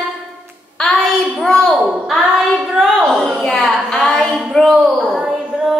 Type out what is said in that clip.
Eyebrow. Eyebrow. Iya, eyebrow. Eyebrow.